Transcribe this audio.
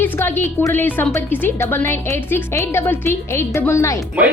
ಗಾಗಿ ಕೂಡಲೇ ಸಂಪರ್ಕಿಸಿ 9986833899.